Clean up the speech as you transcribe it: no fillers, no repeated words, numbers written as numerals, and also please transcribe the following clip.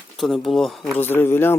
То не було у розриві лямпи.